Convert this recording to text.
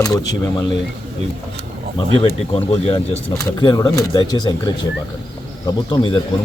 వచ్చి మిమ్మల్ని మభ్యపెట్టి కొనుగోలు చేయడానికి చేస్తున్న ప్రక్రియను కూడా మీరు దయచేసి ఎంకరేజ్ చేయబాకండి. ప్రభుత్వం మీ దగ్గర కొనుగోలు.